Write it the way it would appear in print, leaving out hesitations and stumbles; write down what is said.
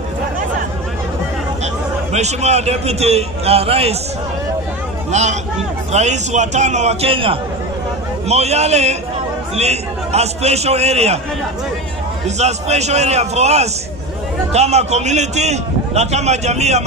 Mheshimiwa Deputy Rais na Rais wa tano wa Kenya, Moyale ni a special area. It's a special area for us kama community na kama jamii ya.